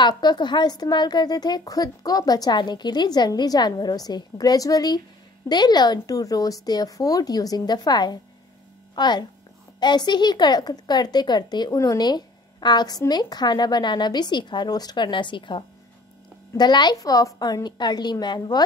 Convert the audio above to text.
आग का कहाँ इस्तेमाल करते थे? खुद को बचाने के लिए जंगली जानवरों से। Gradually they learn to roast their food using the fire. और ऐसे ही करते करते उन्होंने आग में खाना बनाना भी सीखा, रोस्ट करना सीखा। The life of early man was